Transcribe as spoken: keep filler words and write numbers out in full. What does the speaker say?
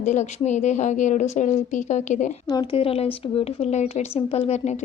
ಲಕ್ಷ್ಮಿ ಇದೆ, ಹಾಗೆ ಎರಡು ಸೈಡ್ ಪೀಕಾಕ್ ಇದೆ. ನೋಡ್ತಿದ್ರಲ್ಲ, ಎಷ್ಟು beautiful light weight simple wear.